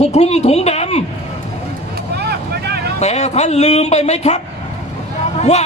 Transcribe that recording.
คลุมถุงดำ แต่ท่านลืมไปไหมครับ ว่า